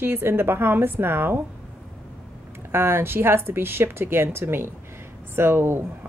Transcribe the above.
She's in the Bahamas now, and she has to be shipped again to me. So